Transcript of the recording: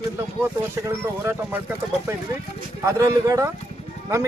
30 ವರ್ಷಗಳಿಂದ ಹೋರಾಟ ಮಾಡ್ಕೊಂತ ಬರ್ತಾ ಇದ್ವಿ. ಅದರಲ್ಲಿ ಕೂಡ ನಮಗೆ.